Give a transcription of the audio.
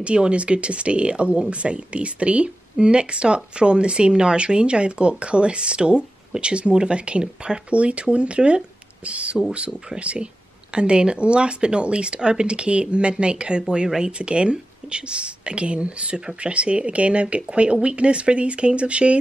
Dion is good to stay alongside these three. Next up from the same NARS range, I've got Callisto, which is more of a kind of purpley tone through it. So, so pretty. And then last but not least, Urban Decay Midnight Cowboy Rides Again, which is again super pretty. Again, I've got quite a weakness for these kinds of shades.